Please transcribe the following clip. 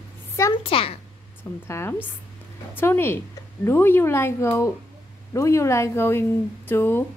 Sometimes. Sometimes. Tony, do you like going to